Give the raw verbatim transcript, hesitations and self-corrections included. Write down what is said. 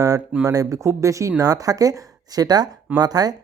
মানে খুব বেশি না থাকে, সেটা মাথায়।